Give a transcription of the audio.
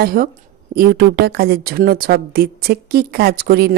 যাই হোক, ইউটিউবটা কাজের জন্য সব দিচ্ছে, কি কাজ করি।